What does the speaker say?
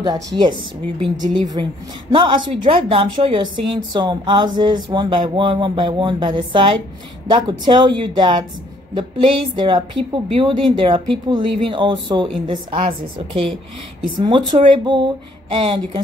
That yes, we've been delivering. Now as we drive down, I'm sure you're seeing some houses one by one, one by one by the side. That could tell you that the place, there are people building, there are people living also in these houses. Okay, it's motorable, and you can